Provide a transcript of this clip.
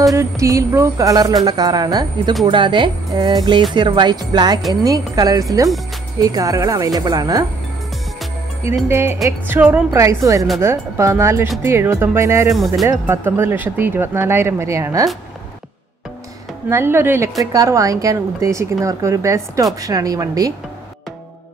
ഒരു teal blue കളറിലുള്ള കാറാണ്. ഇത് കൂടാതെ glacier white, black എന്നീ കളേഴ്സിലും ഈ കാറുകൾ അവൈലബിൾ ആണ്. ഇതിന്റെ ex showroom price വരുന്നത് 14,79,000 മുതൽ 19,24,000 വരെയാണ്. നല്ലൊരു ഇലക്ട്രിക് കാർ വാങ്ങിക്കാൻ ഉദ്ദേശിക്കുന്നവർക്ക് ഒരു ബെസ്റ്റ് ഓപ്ഷനാണ് ഈ വണ്ടി.